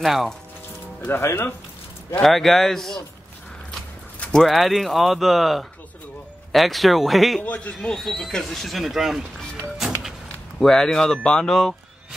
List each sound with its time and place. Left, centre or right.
0.0 s speech: centre
1.0 s speech: left
2.2 s speech: centre
4.4 s speech: centre
7.4 s speech: centre
7.7 s speech: centre
9.8 s music: centre
10.6 s speech: centre